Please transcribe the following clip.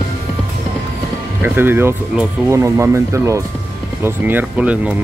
Este video lo subo normalmente los miércoles.